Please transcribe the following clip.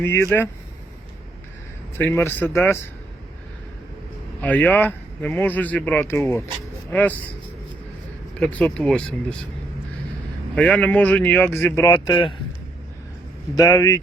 Їде цей Мерседес. А я не можу зібрати от S580. А я не можу ніяк зібрати 9.